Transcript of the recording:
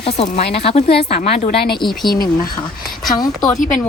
ผสมไว้นะคะ เพื่อนๆสามารถดูได้ใน EP 1นะคะ ทั้งตัวที่เป็น